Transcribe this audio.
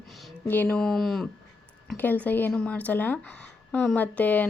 ಏನು ಕೆಲಸ ಏನು ಮಾಡಿಸಲ್ಲ. ಮತ್ತು.